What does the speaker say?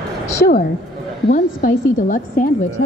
Sure. One spicy deluxe sandwich.